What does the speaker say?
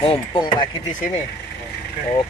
Mumpung lagi di sini.